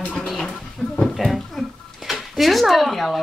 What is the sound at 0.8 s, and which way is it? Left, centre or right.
Speech, centre.